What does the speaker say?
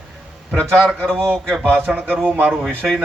પ્રચાર કરવો કે ભાષણ કરવું મારો વિષય.